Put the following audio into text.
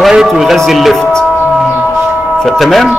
right ويغذي ال left. فتمام.